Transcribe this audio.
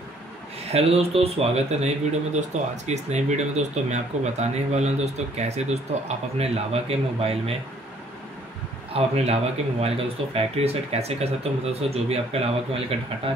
Hello दोस्तों, स्वागत है नई वीडियो में। दोस्तों आज की इस नई वीडियो में दोस्तों मैं आपको बताने वाला हूं दोस्तों कैसे दोस्तों आप अपने लावा के मोबाइल का दोस्तों फैक्ट्री रीसेट कैसे कर सकते हो। मतलब दोस्तों जो भी आपका लावा के मोबाइल का डाटा।